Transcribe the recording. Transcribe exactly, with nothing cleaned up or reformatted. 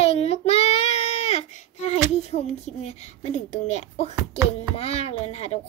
ก่งมากๆ ถ้าใครที่ชมคลิปนี้มาถึงตรงเนี้ยโอ้เก่งมากเลยนะคะทุก